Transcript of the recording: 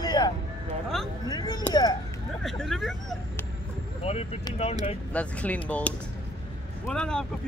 Sorry, pitching down leg. That's clean bowled. बोला ना आपको।